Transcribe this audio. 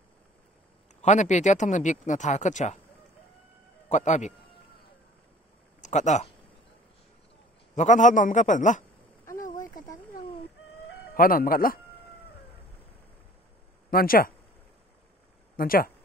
Hana pe tia thom na bik na tha khat cha. Kot a bik. Kot a. Lokan hot non makat pan la. Ana woi kata lang. Hot non makat la. Non cha. Non cha.